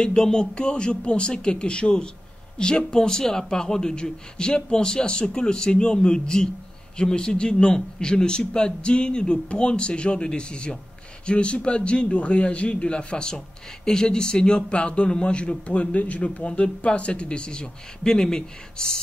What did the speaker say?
Dans mon cœur, je pensais quelque chose. J'ai pensé à la parole de Dieu. J'ai pensé à ce que le Seigneur me dit. Je me suis dit non, je ne suis pas digne de prendre ce genre de décision. Je ne suis pas digne de réagir de la façon. Et j'ai dit, Seigneur, pardonne-moi, je ne prendrai pas cette décision. Bien-aimé,